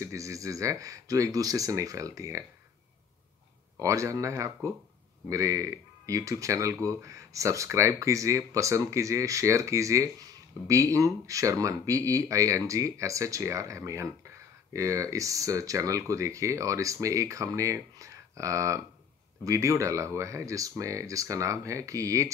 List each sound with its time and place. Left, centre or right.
0.0 s speech: right
3.8 s speech: right